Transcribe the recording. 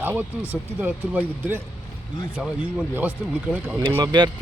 ಯಾವತ್ತೂ ಸತ್ಯದ ಹತ್ತಿರವಾಗಿದ್ದರೆ ಈ ಒಂದು ವ್ಯವಸ್ಥೆ ಉಳ್ಕೊಳಕ್ಕೆ. ನಿಮ್ಮ ಅಭ್ಯರ್ಥಿ.